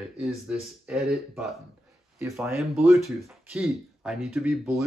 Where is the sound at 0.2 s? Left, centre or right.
Centre.